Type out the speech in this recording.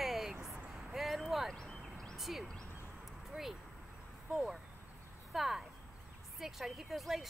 Legs. And 1, 2, 3, 4, 5, 6. Try to keep those legs